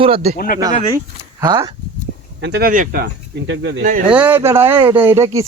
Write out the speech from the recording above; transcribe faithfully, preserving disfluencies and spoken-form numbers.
দে। অন্য একটা দেই। হ্যাঁ, এনতে দে একটা ইনটেক দে। এই বেটা, এই এটা এটা কি?